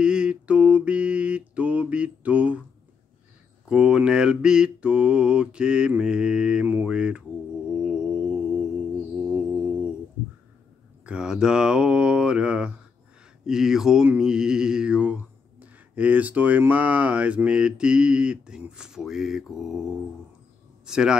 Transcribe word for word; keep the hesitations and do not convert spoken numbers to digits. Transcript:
Bito, bito, bito, con el bito que me muero. Cada hora, hijo mío, estoy más metido en fuego. Será.